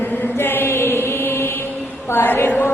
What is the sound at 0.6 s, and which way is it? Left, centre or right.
Chant, left.